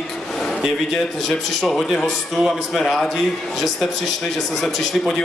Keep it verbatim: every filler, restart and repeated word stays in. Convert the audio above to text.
Je vidět, že přišlo hodně hostů a my jsme rádi, že jste přišli, že jste se přišli podívat.